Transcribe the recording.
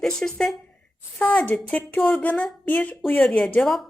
Gerçekleşirse sadece tepki organı bir uyarıya cevap.